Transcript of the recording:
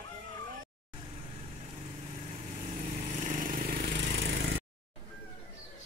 (no speech)